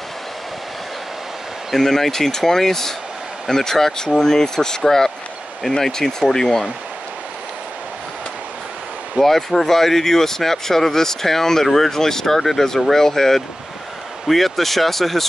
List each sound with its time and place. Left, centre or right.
1.8 s speech: centre
9.2 s speech: centre